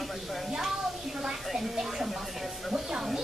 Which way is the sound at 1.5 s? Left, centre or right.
Centre.